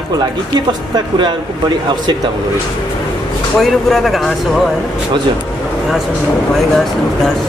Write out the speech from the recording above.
को लागि के कस्ता कुराहरूको बढी आवश्यकता हुँदो रहेछ? पहिलो कुरा त घाँस हो, होइन? हजुर। घाँस, भए घाँस, घाँस।